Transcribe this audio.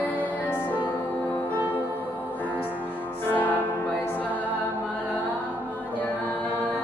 Yesus sampai selama-lamanya.